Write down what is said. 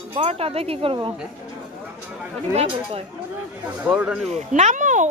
বড়টা কি করবো? বড়টা নিব। নামো।